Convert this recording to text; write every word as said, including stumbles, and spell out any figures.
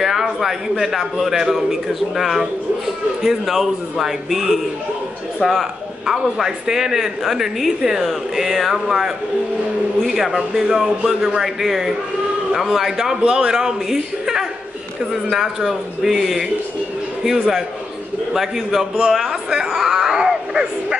I was like, you better not blow that on me, because you know his nose is like big. So I was like standing underneath him, and I'm like, ooh, he got a big old booger right there. I'm like, don't blow it on me, because his nostrils big. He was like, like he was gonna blow it. I said, oh, I'm gonna